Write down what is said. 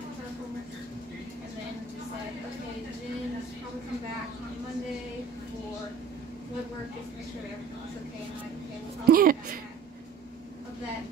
Purple. And then we said, okay, Jen, you should probably come back on Monday for blood work just to make sure everything looks okay. And I'm like, okay, we'll probably come back of that.